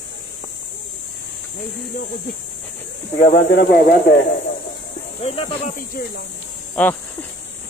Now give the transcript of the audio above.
May hilo ko dyan. Sige, abante na po, abante. Wait lang, papa-picture lang. Ah.